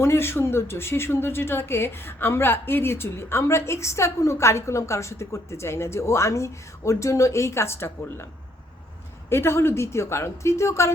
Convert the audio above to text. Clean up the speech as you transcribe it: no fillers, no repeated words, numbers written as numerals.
মনের সৌন্দর্য, সেই সৌন্দর্যটাকে আমরা এড়িয়ে চলি। আমরা এক্সট্রা কোনো কারিকুলাম কারোর সাথে করতে চাই না যে ও আমি ওর জন্য এই কাজটা করলাম। এটা হলো দ্বিতীয় কারণ। তৃতীয় কারণ।